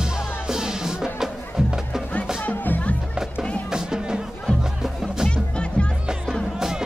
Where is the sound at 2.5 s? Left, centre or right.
Left.